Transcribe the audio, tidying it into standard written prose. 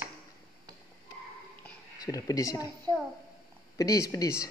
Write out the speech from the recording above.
Sudah pedis itu. Pedis, pedis.